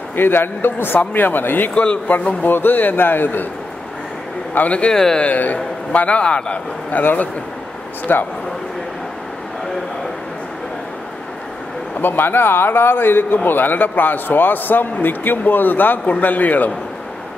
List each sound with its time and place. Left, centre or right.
0.1 s a man's voice: left
0.9 s a man's voice: left
4.6 s a man's voice: left
4.9 s speech: centre
5.2 s a man's voice: left
6.9 s a man's voice: left
8.1 s a man's voice: left
12.0 s a man's voice: left
13.5 s a man's voice: left